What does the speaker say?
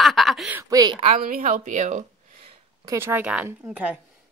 Wait, let me help you. Okay, try again. Okay.